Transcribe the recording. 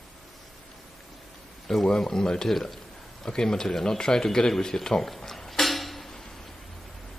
A worm on Matilda. Okay, Matilda, now try to get it with your tongue.